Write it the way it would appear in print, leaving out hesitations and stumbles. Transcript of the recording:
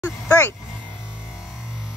Three.